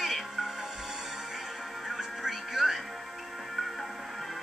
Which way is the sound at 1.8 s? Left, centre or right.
Centre.